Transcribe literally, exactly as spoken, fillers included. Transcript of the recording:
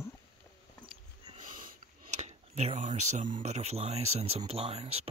There are some butterflies and some flies.